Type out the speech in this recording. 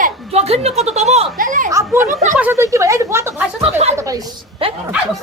জঘন্য কততম আপন উপাসে তুই কি এই বুয়া তো ভাইয়ের সাথে বের করতে পারিস, হ্যাঁ?